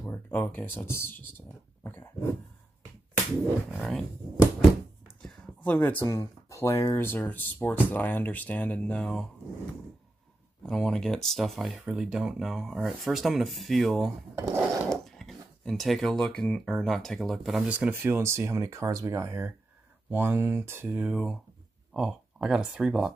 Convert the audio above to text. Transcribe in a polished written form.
Work. Oh, okay, so it's just, okay. All right. Hopefully we get some players or sports that I understand and know. I don't want to get stuff I really don't know. All right, first I'm going to feel and take a look, and or not take a look, but I'm just going to feel and see how many cards we got here. 1, 2, oh, I got a 3 box.